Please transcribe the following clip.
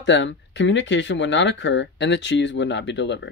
Without them, communication would not occur and the cheese would not be delivered.